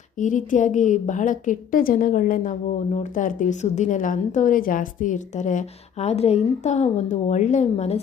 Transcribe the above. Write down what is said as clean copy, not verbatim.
ಈ ರೀತಿಯಾಗಿ ಬಹಳ ಕೆಟ್ಟ ಜನಗಳನ್ನೇ ನಾವು ನೋಡ್ತಾ ಇರ್ತೀವಿ ಸುದ್ದಿನಲ್ಲಿ, ಅಂಥವರೇ ಜಾಸ್ತಿ ಇರ್ತಾರೆ. ಆದರೆ ಇಂತಹ ಒಂದು ಒಳ್ಳೆಯ ಮನಸ್ಸು.